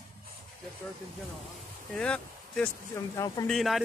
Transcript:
Just Earth in general, huh? Yep. Just I'm from the United